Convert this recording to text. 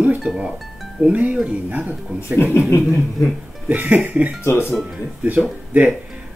の人はおめえより長くこの世界にいるんだよ。そりゃそうだね。でしょ。で、